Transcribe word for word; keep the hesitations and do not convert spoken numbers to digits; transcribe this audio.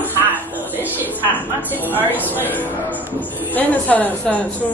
Hot though. This shit's hot. My tits already sweating. And it's hot outside too.